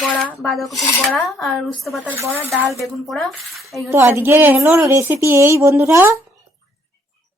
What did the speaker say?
বড়া, বাঁধাকপির বড়া আর উস্তে পাতার বড়া, ডাল, বেগুন পোড়া। এই তো আজকে হলো রেসিপি এই বন্ধুরা।